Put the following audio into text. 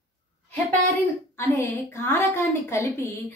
heparin అనే కారకాన్ని కలిపి